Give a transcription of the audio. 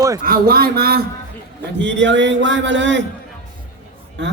เอาว่ายมา นาทีเดียวเองว่ายมาเลย